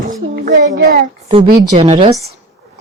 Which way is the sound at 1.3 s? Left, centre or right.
Right.